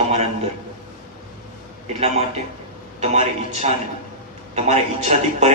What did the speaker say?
તમારા અંદર. એટલા માટે તમારી ઈચ્છાને તમારી ઈચ્છાથી પરે.